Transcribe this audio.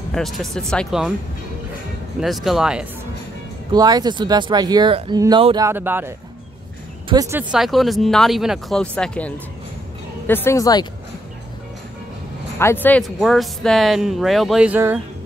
There's Twisted Cyclone. And there's Goliath. Goliath is the best right here, no doubt about it. Twisted Cyclone is not even a close second. This thing's like, I'd say it's worse than Railblazer.